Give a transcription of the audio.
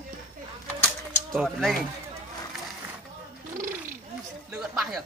ទល់លេលើអត់បាស។